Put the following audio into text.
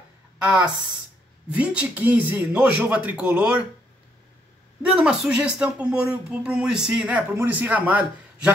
às 20h15 no Jova Tricolor, dando uma sugestão pro Muricy, né? Pro Muricy Ramalho. Já